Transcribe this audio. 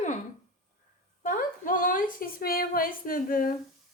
Mu? Bak balon şişmeye başladı.